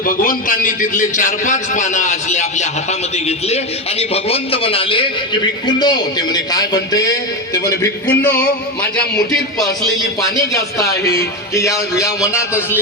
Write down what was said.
भगवंतांनी तिथले चार पाच पानं असले आपल्या हातामध्ये घेतले आणि भगवंत म्हणाले की भिक्कुंनो, ते म्हणे काय म्हणते? ते म्हणे भिक्कुंनो, माझ्या मुठीत असलेली पाने जास्त आहे की या वनात असलेली.